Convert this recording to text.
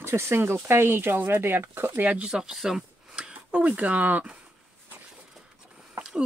To a single page already. I'd cut the edges off some. What we got?